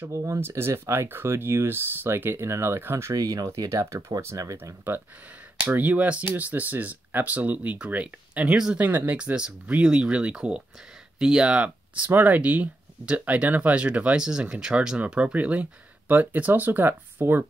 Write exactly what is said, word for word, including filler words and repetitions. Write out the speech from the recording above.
Ones is if I could use like it in another country, you know, with the adapter ports and everything. But for U S use, this is absolutely great. And here's the thing that makes this really, really cool. The uh, Smart I D d- identifies your devices and can charge them appropriately, but it's also got four